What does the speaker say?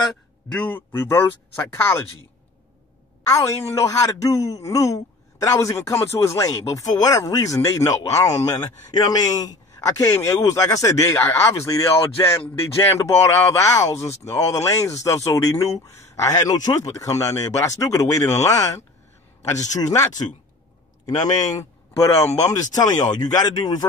To do reverse psychology. I don't even know how the dude knew that I was even coming to his lane. But for whatever reason, they know. I don't, man. You know what I mean? I came, it was like I said, they obviously they all jammed, they jammed up all the other aisles and all the lanes and stuff, so they knew I had no choice but to come down there. But I still could have waited in line. I just choose not to. You know what I mean? But I'm just telling y'all, you got to do reverse.